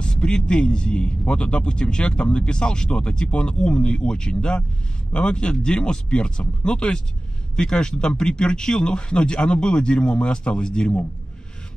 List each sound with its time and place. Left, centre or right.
0.0 s a man's voice: centre